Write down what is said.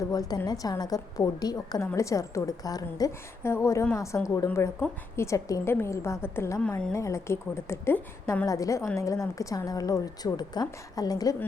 അതുപോലെ തന്നെ ചാണകപ്പൊടി ഒക്കെ നമ്മൾ ചേർത്ത് കൊടുക്കാറുണ്ട്. ഓരോ മാസം കൂടുമ്പോഴേക്കും ഈ ചട്ടീന്റെ മേൽഭാഗത്തുള്ള മണ്ണ് ഇളക്കി കൊടുത്തിട്ട് നമ്മളതിൽ ഒന്നെങ്കിൽ നമുക്ക് ചാണകവെള്ളം ഒഴിച്ചു കൊടുക്കാം, അല്ലെങ്കിൽ.